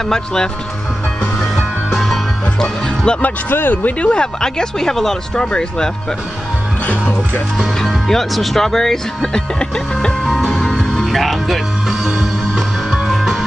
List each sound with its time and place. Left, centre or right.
0.0 s speech: centre
1.4 s music: centre
3.2 s speech: left
4.1 s speech: centre
6.9 s speech: left
8.1 s speech: centre
10.0 s music: centre
11.1 s music: centre